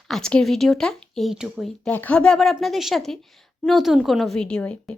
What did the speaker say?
আজকের ভিডিওটা এইটুকুই, দেখা হবে আবার আপনাদের সাথে নতুন কোনো ভিডিওয়ে।